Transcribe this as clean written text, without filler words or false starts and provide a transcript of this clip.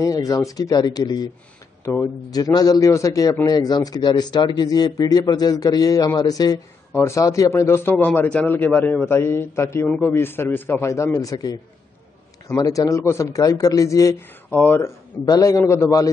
Exams की तैयारी के लिए। तो जितना जल्दी हो सके अपने एग्ज़ाम्स की तैयारी स्टार्ट कीजिए, PDF purchase करिए हमारे से और साथ ही अपने दोस्तों को हमारे चैनल के बारे में बताइए ताकि उनको भी इस सर्विस का फ़ायदा मिल सके। हमारे चैनल को सब्सक्राइब कर लीजिए और बेल आइकन को दबा लीजिए।